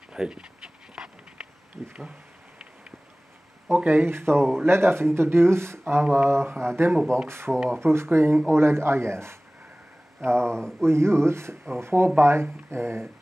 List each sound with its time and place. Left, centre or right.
0.1 s dog: centre
3.7 s speech: right
10.5 s speech: centre
10.8 s speech: right